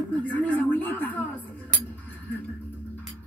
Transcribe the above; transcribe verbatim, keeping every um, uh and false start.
Esa no es mi abuelita.